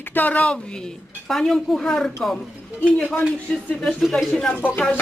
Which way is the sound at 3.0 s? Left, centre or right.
Left.